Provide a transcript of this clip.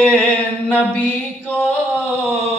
नबी को।